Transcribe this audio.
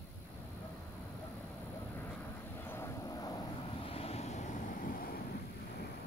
(no speech)